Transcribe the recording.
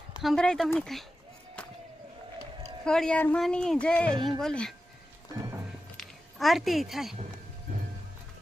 સંભળાય તમને કઈ? ખોડિયાર માની જય અહીં બોલે, આરતી થાય.